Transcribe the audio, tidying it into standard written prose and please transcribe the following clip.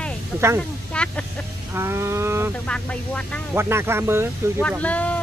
អញ្ចឹង ចា អ ទៅបាន3វត្តដែរ។ វត្តណាខ្លះមើលគឺ វត្តលើ។